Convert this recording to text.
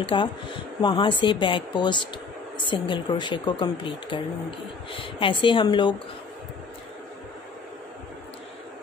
का, वहाँ से back post single crochet को कंप्लीट कर लूँगी। ऐसे हम लोग।